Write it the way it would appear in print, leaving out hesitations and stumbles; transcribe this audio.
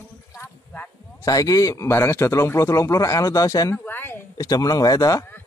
Saiki barang sudah 30 30 rak anu to, Sen. Wis udah meneng wae to.